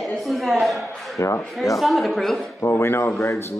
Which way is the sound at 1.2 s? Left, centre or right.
Left.